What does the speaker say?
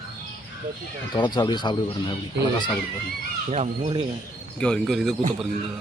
தொடச்சு அப்படியே சாப்பிட்டு பாருங்க, அப்படி அழகாக சாப்பிட்டு பாருங்க. ஏன் மூடி. இங்கே ஒரு இதை கூத்த பாருங்க. இந்த.